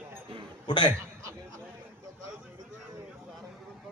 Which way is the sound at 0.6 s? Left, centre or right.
Left.